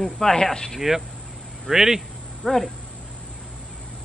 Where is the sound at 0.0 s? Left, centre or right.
Left.